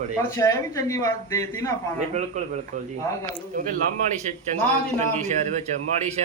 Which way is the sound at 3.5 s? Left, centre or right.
Right.